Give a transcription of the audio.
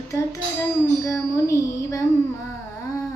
తరంగము నీవమ్మా.